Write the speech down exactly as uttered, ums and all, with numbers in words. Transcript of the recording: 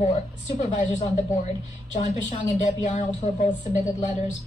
Supervisors on the board, John Peschong and Debbie Arnold, who have both submitted letters.